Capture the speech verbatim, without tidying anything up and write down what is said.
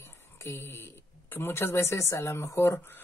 Que, que muchas veces a lo mejor.